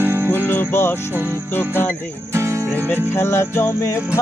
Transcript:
ফুল বসন্তকালে প্রেমের খেলা জমে।